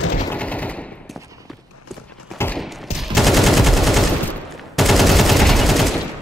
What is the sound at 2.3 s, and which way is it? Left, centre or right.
Fusillade, centre.